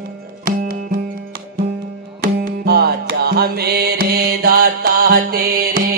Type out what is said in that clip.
आजा मेरे दाता तेरे।